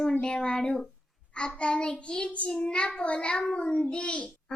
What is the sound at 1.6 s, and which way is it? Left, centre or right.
Child singing, centre.